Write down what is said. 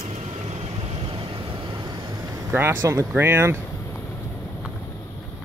Grass on the ground.